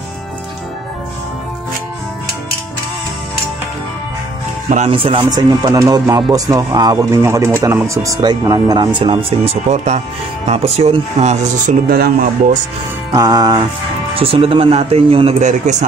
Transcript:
Maraming salamat sa inyong panonood mga boss, no. Huwag ninyong kalimutan na mag-subscribe. Maraming maraming salamat sa inyong suporta. Tapos yun, sa susunod na lang mga boss, susunod naman natin yung nagre-request.